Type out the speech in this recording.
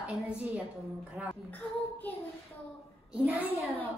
NG やと思うから。カラオケの人いないやろ。